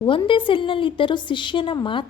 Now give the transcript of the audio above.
ಒಂದೇ ಸೆಲ್ನಲ್ಲಿದ್ದರೂ ಶಿಷ್ಯನ ಮಾತು.